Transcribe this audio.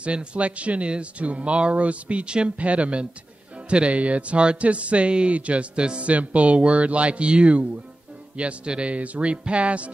Inflection is tomorrow's speech impediment. Today it's hard to say just a simple word like you. Yesterday's repast.